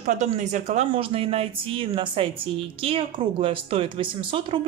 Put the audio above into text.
Подобные зеркала можно и найти на сайте IKEA. Круглая стоит 800 рублей.